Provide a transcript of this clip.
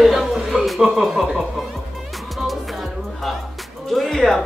બહુ સારું. હા, જોઈએ.